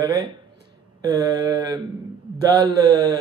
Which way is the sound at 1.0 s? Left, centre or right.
Centre.